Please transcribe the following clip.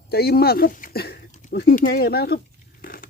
ใจมากครับ ไงนะครับ